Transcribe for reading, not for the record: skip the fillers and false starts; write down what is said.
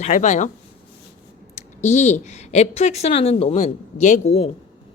잘 봐요. 이 fx라는 놈은 얘고.